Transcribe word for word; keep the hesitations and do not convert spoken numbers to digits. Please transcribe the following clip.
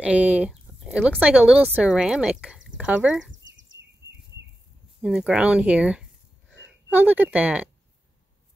A, it looks like a little ceramic cover in the ground here. Oh, look at that.